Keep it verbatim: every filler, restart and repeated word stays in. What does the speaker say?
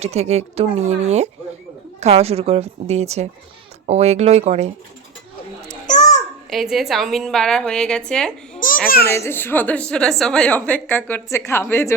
থেকে একটু নিয়ে নিয়ে খাওয়া শুরু করে দিয়েছে। ও এগুলোই করে। এই যে চাউমিন বাড়া হয়ে গেছে, এখন এই যে সদস্যরা সবাই অপেক্ষা করছে খাবে।